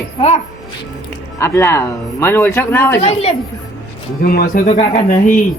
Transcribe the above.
હા. આપલા મને ઓળશો કે ના ઓળશો? લઈ લે બીજું. બીજો મોસો તો કાકા નહીં.